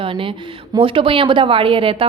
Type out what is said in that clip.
અને most of અહીંયા બધા વાડીએ રહેતા.